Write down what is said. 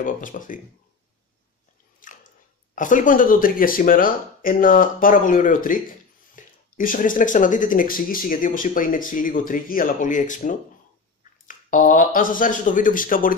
Παπασπαθή. Αυτό λοιπόν ήταν το τρικ για σήμερα. Ένα πάρα πολύ ωραίο τρικ. Ίσως χρειαστεί να ξαναδείτε την εξήγηση, γιατί όπως είπα είναι έτσι λίγο tricky, αλλά πολύ έξυπνο. Αν σας άρεσε το βίντεο, φυσικά μπορείτε